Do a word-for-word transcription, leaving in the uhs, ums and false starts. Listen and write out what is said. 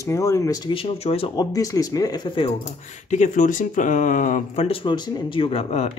में, और investigation of choice obviously इसमें F F A होगा, ठीक है, fluorescein fundus fluorescein angiograph.